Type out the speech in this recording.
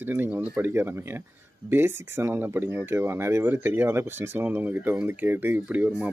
நீங்கள் வந்து படிக்க ஆரம்பிங்க. பேசிக்ஸ் நல்லா படிங்க, ஓகேவா? நிறைய பேர் தெரியாத கொஸ்டின்ஸ்லாம் வந்து உங்ககிட்ட வந்து கேட்டு இப்படி வருமா?